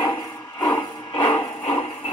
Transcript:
(no speech)